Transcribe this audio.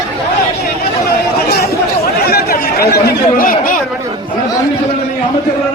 பன்னீர்செல்வம், நீங்க அமைச்சர்.